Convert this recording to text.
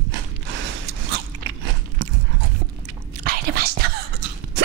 入りました。